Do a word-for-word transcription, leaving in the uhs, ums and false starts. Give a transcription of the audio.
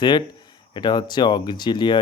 এটা হচ্ছে অক্সিলিয়ারি।